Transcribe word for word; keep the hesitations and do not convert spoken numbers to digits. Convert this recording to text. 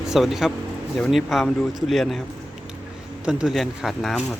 สวัสดีครับ เดี๋ยววันนี้พามาดูทุเรียนนะครับ ต้นทุเรียนขาดน้ำครับ